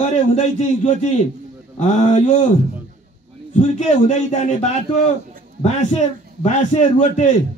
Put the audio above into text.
गरे हुँदै चाहिँ यो चाहिँ यो सुर्के हुँदै जाने बाटो बाँसे रोटे।